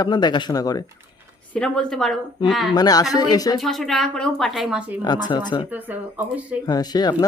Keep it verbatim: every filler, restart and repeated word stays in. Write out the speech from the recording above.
আপনার দেখাশোনা করে। সেটা বলতে পারো। হ্যাঁ, মানে আসে, কারণ ওই এসে- ছশো টাকা করেও পাঠায় মাসে মাসে আচ্ছা, আচ্ছা। মাসে তো সে- অবশ্যই। হ্যাঁ, সে আপনার।